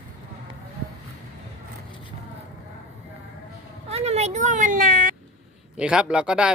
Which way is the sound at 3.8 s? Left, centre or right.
Right.